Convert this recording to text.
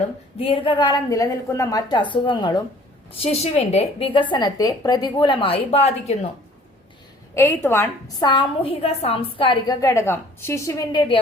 ദീർഘകാലം നിലനിൽക്കുന്ന മറ്റ് അസുഖങ്ങളും ശിശുവിന്റെ വികസനത്തെ പ്രതികൂലമായി ബാധിക്കുന്നു. എയ്ത്ത് വൺ, സാമൂഹിക സാംസ്കാരിക ഘടകം. ശിശുവിന്റെ